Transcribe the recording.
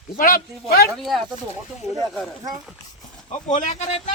ઉપર. આ તો ડોહો તો બોલ્યા કરે. હવે બોલ્યા કરે એટલે.